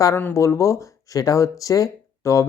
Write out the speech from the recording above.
কারণ বলবো, সেটা হচ্ছে টবে।